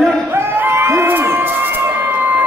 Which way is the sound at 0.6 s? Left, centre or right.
Right.